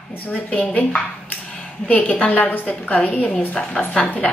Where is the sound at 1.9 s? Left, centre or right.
Left.